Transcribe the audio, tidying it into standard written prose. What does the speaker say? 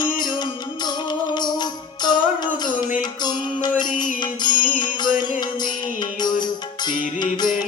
തൊഴുതു നിൽക്കുന്നൊരീ ജീവന് നീയൊരു തിരിവെളി.